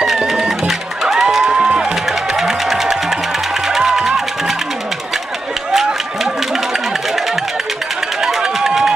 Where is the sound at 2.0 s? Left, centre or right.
Centre.